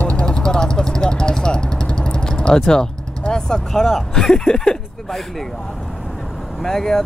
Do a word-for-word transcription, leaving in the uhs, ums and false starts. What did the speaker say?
है उसका रास्ता सीधा ऐसा है। अच्छा। ऐसा खड़ा, इस पे बाइक ले गया, मैं गया।